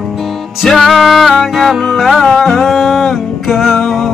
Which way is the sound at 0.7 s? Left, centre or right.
Centre.